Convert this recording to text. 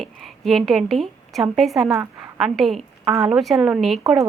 ఏంటేంటి చంపేశానా అంటే ఆ ఆలోచనలు నీకు కూడా.